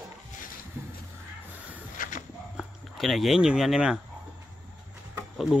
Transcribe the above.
Cái này dễ nhiều nha anh em nha. Có đu.